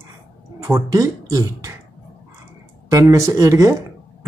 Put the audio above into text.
48, 10 में से 8 गए।